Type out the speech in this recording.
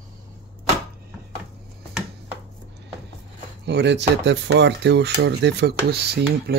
O rețetă foarte ușor de făcut, simplă.